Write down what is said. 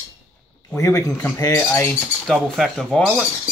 Well, here we can compare a double factor violet.